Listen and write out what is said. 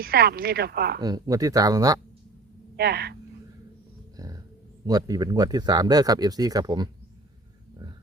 สามนี่ดอกพ่อ เอองวดที่สามแล้วเนาะ จ้ะ งวดนี้เป็นงวดที่สามเด้อครับ FC ครับผม